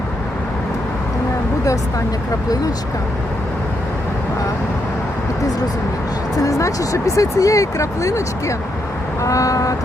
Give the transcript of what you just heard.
Буде остання краплиночка, і ти зрозумієш. Це не значить, що після цієї краплиночки.